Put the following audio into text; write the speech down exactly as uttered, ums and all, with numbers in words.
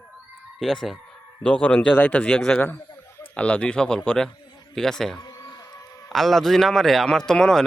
ঠিক আছে। দোয়া করেন যে যাইতাছি এক জায়গা, আল্লাহ যদি সফল করে, ঠিক আছে। আল্লাহ যদি না মারে আমার তো মনে হয় না।